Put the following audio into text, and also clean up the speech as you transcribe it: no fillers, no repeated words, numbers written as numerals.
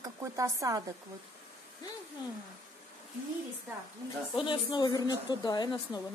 Какой-то осадок. Вот. Мирис, да. Он ее снова вернет туда, и она снова.